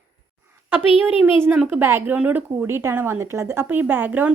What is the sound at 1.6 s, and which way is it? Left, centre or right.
A woman's voice, right.